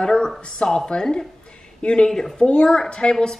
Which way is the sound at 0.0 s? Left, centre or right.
Left.